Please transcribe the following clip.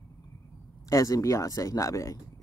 As in Beyonce, not Bey.